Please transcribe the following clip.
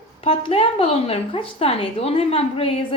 Patlayan balonlarım kaç taneydi? Onu hemen buraya yazabilirim.